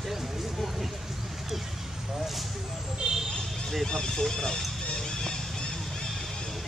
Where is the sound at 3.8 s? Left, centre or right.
Left.